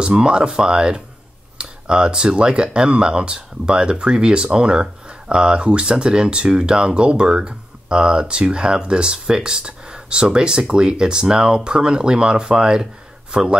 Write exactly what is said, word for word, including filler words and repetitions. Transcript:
Modified uh, to Leica M mount by the previous owner, uh, who sent it in to Don Goldberg uh, to have this fixed. So basically, it's now permanently modified for Leica.